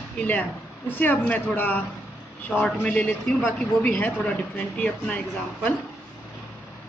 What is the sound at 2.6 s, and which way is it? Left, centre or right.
Speech, centre.